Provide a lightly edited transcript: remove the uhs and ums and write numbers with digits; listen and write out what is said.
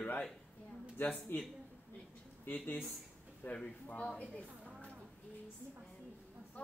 Right? Yeah. Just it. It is very fine. Oh, it is. It is very.